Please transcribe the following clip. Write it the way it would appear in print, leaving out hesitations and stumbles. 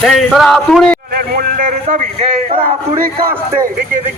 তাড়াতাড়ি। মূল্যের দাবিতে। তাড়াতাড়ি কাস্তে।